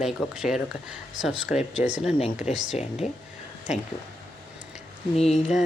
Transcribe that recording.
Like, ఒక share, ఒక subscribe చేసి నన్ను ఎంకరేజ్ చేయండి. Thank you. నీల.